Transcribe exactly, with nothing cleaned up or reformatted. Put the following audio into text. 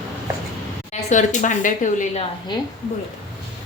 गॅसवरती भांडं ठेवलेलं आहे. बोल.